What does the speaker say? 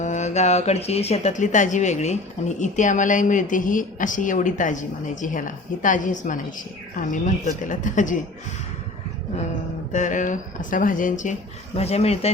गावाकडची शेतातली ताजी वेगळी आणि इथे आम्हाला मिळते ही अशी एवढी ताजी म्हणायची ह्याला, ही ताजीच म्हणायची, आम्ही म्हणतो त्याला ताजी. तर अशा भाज्या मिळतात.